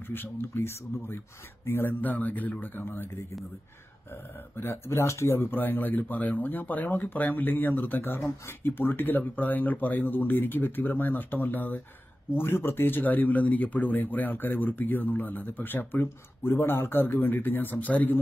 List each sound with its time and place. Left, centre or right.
0.1 s speech: left
4.6 s speech: left